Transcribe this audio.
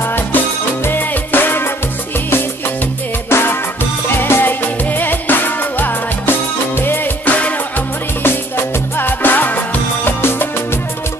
وبيتنا والشيخ جلابة عيني اللي طوال، وبيتنا وعمري قد الغابة.